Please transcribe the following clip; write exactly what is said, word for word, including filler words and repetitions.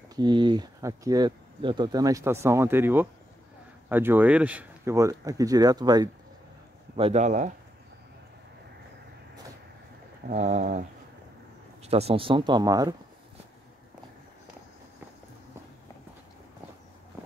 Que aqui é, já tô até na estação anterior, a de Oeiras, que eu vou aqui direto vai, vai dar lá. A estação Santo Amaro.